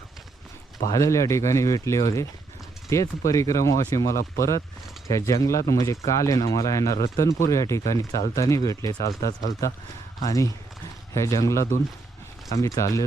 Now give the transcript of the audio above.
बादल या ठिकाणी भेटले होते. तेच परिक्रमावासी मला परत ह्या जंगलात, म्हणजे काल आहे ना मला आहे ना रतनपूर या ठिकाणी चालताना भेटले, चालता चालता. आणि ह्या जंगलातून आम्ही चाललेलो.